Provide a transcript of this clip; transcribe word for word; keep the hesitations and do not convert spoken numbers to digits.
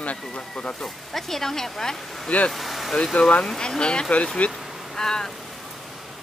Potato. But here don't have, right? Yes, a little one And here? And very sweet. À.